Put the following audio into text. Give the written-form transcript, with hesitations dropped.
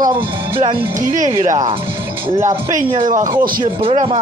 Blanquinegra, la Peña de Badajoz y el programa.